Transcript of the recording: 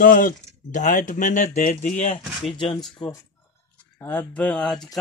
तो डाइट मैंने दे दी है पिजन्स को। अब आज का।